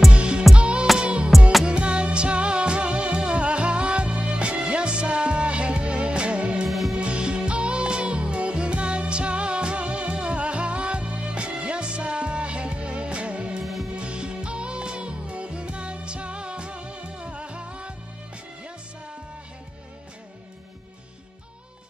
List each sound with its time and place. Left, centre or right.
0.1 s music: right
6.7 s music: centre
7.0 s music: right